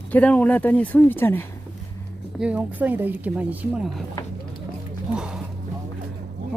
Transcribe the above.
계단 올랐더니 숨이 차네. 여기 옥상에다 이렇게 많이 심어놔갖고.